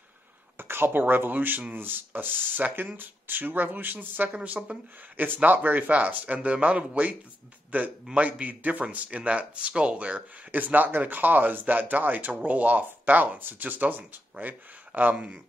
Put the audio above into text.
A couple revolutions a second, 2 revolutions a second or something. It's not very fast, and the amount of weight that might be difference in that skull there is not going to cause that die to roll off balance. It just doesn't, right?